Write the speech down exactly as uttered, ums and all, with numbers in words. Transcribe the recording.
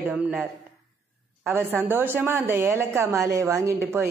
அவர் சந்தோஷமா அந்த ஏலக்காய் மாலையை வாங்கிட்டு போய்.